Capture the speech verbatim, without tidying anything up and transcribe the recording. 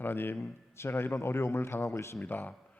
하나님, 제가 이런 어려움을 당하고 있습니다.